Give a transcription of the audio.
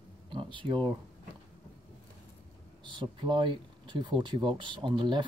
That's your supply, 240 volts on the left.